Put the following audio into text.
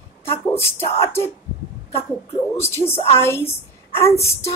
Kaku closed his eyes and started.